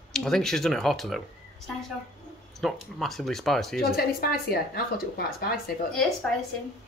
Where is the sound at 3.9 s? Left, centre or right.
Left.